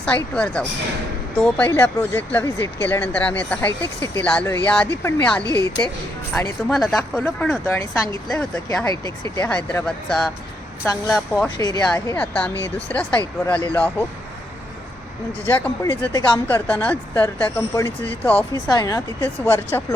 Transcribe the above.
साईटवर जाऊ. तो पहिल्या प्रोजेक्टला व्हिजिट केल्यानंतर आम्ही आता हायटेक सिटीला आलो आहे. याआधी पण मी आली आहे इथे आणि तुम्हाला दाखवलं पण होतं आणि सांगितलं होतं की hi tech city हैदराबादचा चांगला पॉश एरिया आहे. आता आम्ही दुसऱ्या साईटवर आलेलो आहोत. म्हणजे ज्या कंपनीचं ते काम करताना, तर त्या कंपनीचं जिथं ऑफिस आहे ना, तिथेच वरच्या.